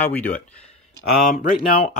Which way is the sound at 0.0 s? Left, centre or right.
Centre.